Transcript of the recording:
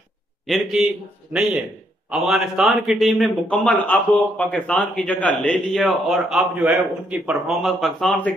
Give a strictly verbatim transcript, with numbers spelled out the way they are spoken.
इनकी नहीं है। अफगानिस्तान की टीम ने मुकम्मल अब पाकिस्तान की जगह ले ली है और अब जो है उनकी परफॉर्मेंस पाकिस्तान से।